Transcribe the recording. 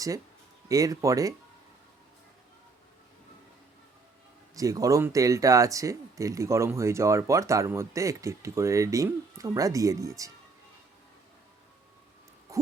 এরপরে যে গরম তেলটা আছে, তেলটি গরম হয়ে যাওয়ার পর তার মধ্যে একটি একটি করে ডিম আমরা দিয়ে দিয়েছি।